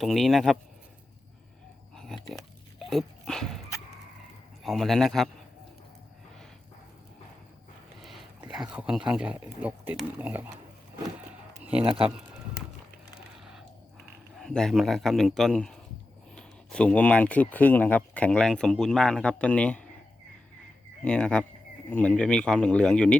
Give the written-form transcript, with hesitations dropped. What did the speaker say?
ตรงนี้นะครับ อึ๊บ ออกมาแล้วนะครับ รากเขาค่อนข้างจะรกติดนะครับ นี่นะครับ ได้มาแล้วครับหนึ่งต้น สูงประมาณคืบครึ่งนะครับ แข็งแรงสมบูรณ์มากนะครับต้นนี้ นี่นะครับ เหมือนจะมีความเหลืองๆอยู่นิด